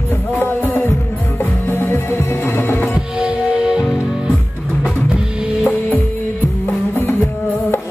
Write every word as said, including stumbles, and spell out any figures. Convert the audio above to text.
हाल है। ये दूरियां।